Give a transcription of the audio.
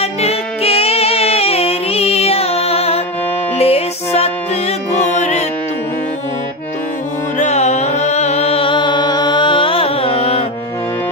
केरिया ले सतगुर तू तूरा।